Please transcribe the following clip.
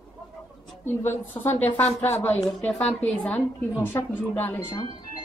Ce sont des femmes travailleuses, des femmes paysannes qui vont chaque jour dans les champs.